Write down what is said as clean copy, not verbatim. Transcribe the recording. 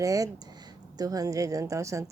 200, 1,000.